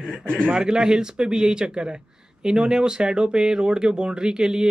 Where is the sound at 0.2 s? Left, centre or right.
Left.